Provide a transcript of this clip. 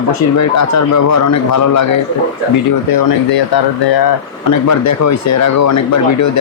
বশির ভাইয়ের আচার ব্যবহার অনেক ভালো লাগে। ভিডিওতে অনেক দেয়া তার দেয়া অনেকবার দেখা হয়েছে, এর আগেও অনেকবার ভিডিও।